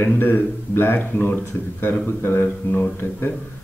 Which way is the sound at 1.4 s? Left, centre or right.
Left.